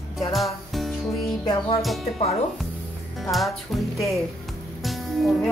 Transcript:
যারা ছুরি ব্যবহার করতে পারো তারা ছুরিতে করবে।